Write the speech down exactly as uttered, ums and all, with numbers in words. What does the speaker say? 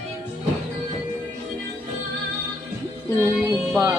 Yung ba.